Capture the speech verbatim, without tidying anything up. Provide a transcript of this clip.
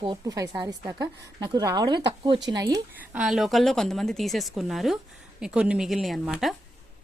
Four to five saris దాకా నాకు రావడమే తక్కువ వచ్చినాయి. ఆ, లోకల్లో కొంతమంది తీసేసుకున్నారు, కొన్ని మిగిలినాయి అనమాట.